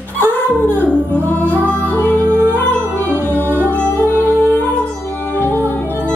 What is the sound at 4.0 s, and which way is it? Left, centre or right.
Music, left.